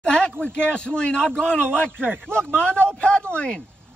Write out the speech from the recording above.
The heck with gasoline, I've gone electric. Look, Ma, no pedaling.